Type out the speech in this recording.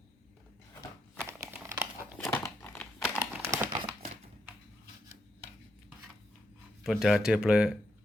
ഇപ്പോൾ ടാറ്റ പ്ലേ.